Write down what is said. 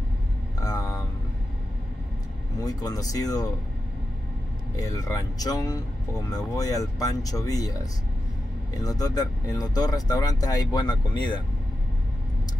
Muy conocido el Ranchón, o me voy al Pancho Villas. En los dos restaurantes hay buena comida.